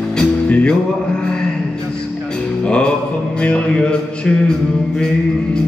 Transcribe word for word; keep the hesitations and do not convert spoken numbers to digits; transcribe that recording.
Your eyes are familiar to me.